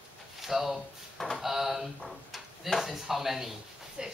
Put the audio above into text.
So, this is how many? 6.